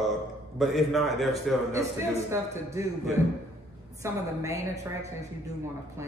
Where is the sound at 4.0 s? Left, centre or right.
Centre.